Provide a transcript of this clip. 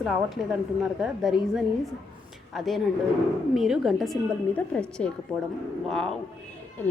రావట్లేదు అంటున్నారు కదా, the reason is అదేనండి, మీరు గంట సింబల్ మీద ప్రెస్ చేయకపోవడం. వావ్.